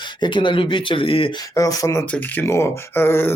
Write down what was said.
Я кінолюбитель і фанат кіно.